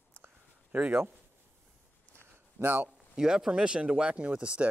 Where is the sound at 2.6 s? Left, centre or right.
Right.